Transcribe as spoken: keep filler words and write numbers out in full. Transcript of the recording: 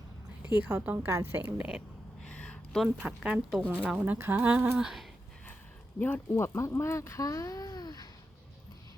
ที่เขาต้องการแสงแดด ต้นผักก้านตรงเรานะคะ ยอดอวบมาก ๆ ค่ะ